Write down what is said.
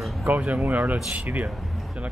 高贤公园的起点。先来。